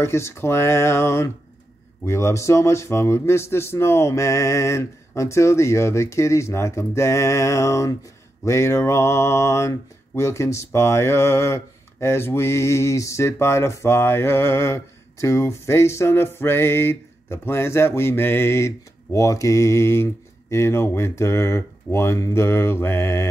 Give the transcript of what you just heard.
Circus clown. We love so much fun with Mr. Snowman until the other kiddies knock him down. Later on, we'll conspire as we sit by the fire to face unafraid the plans that we made, walking in a winter wonderland.